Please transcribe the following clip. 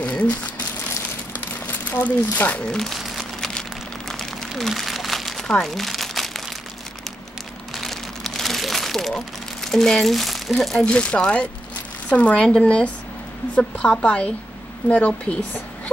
All these buttons. Ton. Okay, cool. And then I just saw it. Some randomness. It's a Popeye metal piece.